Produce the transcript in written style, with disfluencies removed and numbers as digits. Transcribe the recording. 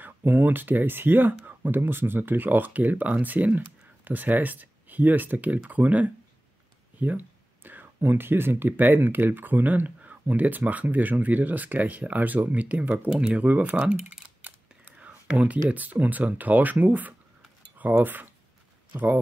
Und der ist hier und der muss uns natürlich auch gelb ansehen. Das heißt, hier ist der gelb-grüne, hier, und hier sind die beiden gelb-grünen und jetzt machen wir schon wieder das Gleiche. Also mit dem Waggon hier rüberfahren und jetzt unseren Tauschmove rauf, rauf.